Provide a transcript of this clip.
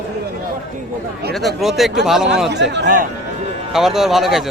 এটা তো গ্রোথে একটু ভালো মনে হচ্ছে। খাবার দাবার ভালো খাইছে।